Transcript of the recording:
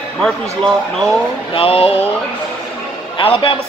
Murphy's Law, no. No. Alabama.